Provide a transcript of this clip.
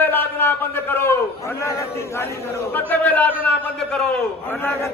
लादना बंद करो, कर्तव्य लादना बंद करो।